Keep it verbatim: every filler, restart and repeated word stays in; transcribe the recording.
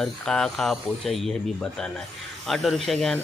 कहाँ कहाँ पहुँचा यह भी बताना है। ऑटो रिक्शा ज्ञान।